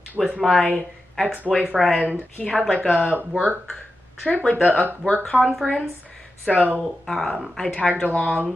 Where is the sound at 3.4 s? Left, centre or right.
Centre.